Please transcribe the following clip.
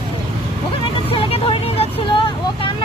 ওখানে একটা ছেলেকে ধরে নিয়ে যাচ্ছিল, ও কান্না।